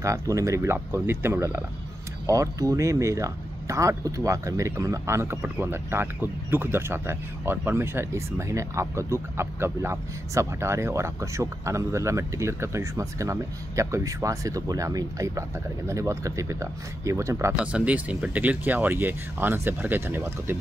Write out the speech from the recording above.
कहा तूने मेरे विलाप को नृत्य में बदला डाला और तूने मेरा टाट उतवा कर मेरे कमरे में आनंद का पटको अंदर। टाट को दुख दर्शाता है और परमेश्वर इस महीने आपका दुख, आपका विलाप सब हटा रहे हैं और आपका शोक आनंद बदल रहा है। मैं डिक्लेयर करता हूँ यीशु मसीह के नाम में कि आपका विश्वास है तो बोले आमीन। आइए प्रार्थना करेंगे। धन्यवाद करते पिता, ये वचन प्रार्थना संदेश इन पर डिक्लेयर किया और ये आनंद से भर गए। धन्यवाद करते।